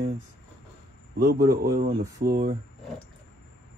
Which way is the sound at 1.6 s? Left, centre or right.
Right.